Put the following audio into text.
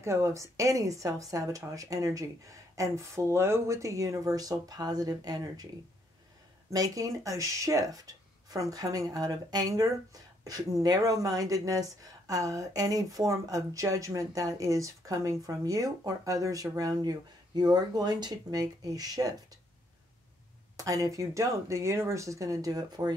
Go of any self-sabotage energy and flow with the universal positive energy. Making a shift from coming out of anger, narrow-mindedness, any form of judgment that is coming from you or others around you. You're going to make a shift. And if you don't, the universe is going to do it for you.